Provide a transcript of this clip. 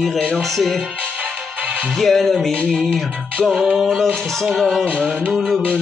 Est lancé. Vienne à minuit, quand l'autre s'endorme, nous nous.